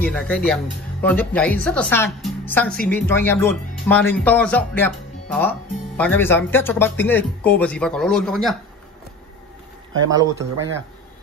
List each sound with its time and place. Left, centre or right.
0.0 s speech: centre
10.0 s speech: centre